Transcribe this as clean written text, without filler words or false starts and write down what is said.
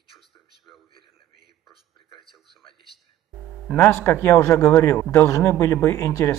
Чувствуем себя уверенными, и просто прекратил взаимодействие. Нас, как я уже говорил, должны были бы интересовать.